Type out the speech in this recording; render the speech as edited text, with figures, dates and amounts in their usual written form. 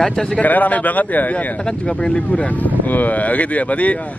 Aja sih kan. Karena rame banget ya ini ya. Kita kan juga pengen liburan. Wah, gitu ya. Berarti